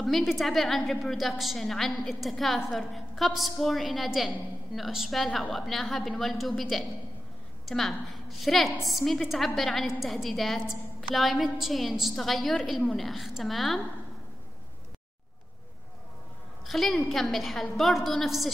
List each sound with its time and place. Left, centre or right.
0.0 s a woman's voice: centre
16.6 s a woman's voice: centre